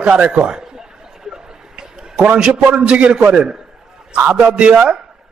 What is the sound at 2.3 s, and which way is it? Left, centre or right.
A man's voice, right.